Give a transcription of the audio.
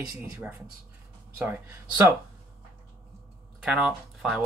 AC/DC reference. Sorry. So, Canart, fireworks.